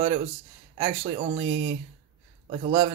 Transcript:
But it was actually only like 11.